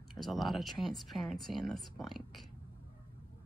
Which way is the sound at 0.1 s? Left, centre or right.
Centre.